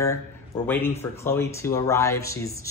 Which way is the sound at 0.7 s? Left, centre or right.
Centre.